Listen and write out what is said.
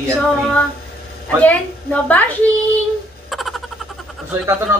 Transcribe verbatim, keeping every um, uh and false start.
So, again, no bashing! So, itatanong.